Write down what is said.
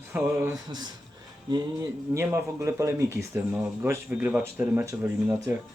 No, nie ma w ogóle polemiki z tym. No, gość wygrywa 4 mecze w eliminacjach.